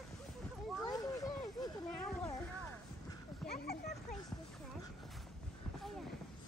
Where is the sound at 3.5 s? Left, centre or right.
Left.